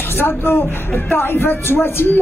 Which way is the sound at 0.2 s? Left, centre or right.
Left.